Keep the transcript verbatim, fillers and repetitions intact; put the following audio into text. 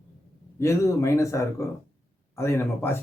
எது மைனஸாக இருக்கோ அதை நம்ம பாசிட்டிவ்.